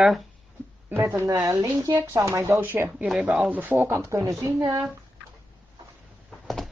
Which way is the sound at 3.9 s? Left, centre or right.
Right.